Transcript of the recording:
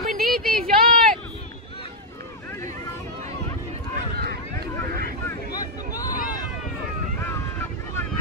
We need these yards.